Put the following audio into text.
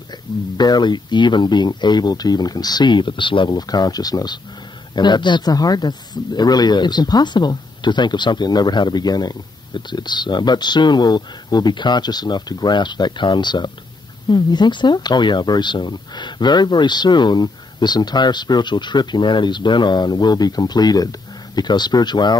barely even being able to even conceive at this level of consciousness. And that's a hard... It really is. It's impossible. To think of something that never had a beginning. But soon we'll be conscious enough to grasp that concept. You think so? Oh, yeah, very soon. Very, very soon, this entire spiritual trip humanity's been on will be completed, because spirituality